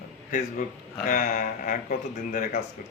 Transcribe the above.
Facebook কতদিন ধরে কাজ করতেছেন?